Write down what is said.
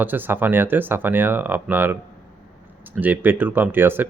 হচ্ছে সাফানিয়াতে। সাফানিয়া আপনার যে পেট্রোল পাম্পটি আছে,